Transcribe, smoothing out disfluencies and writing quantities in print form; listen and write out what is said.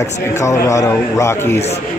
And Colorado Rockies.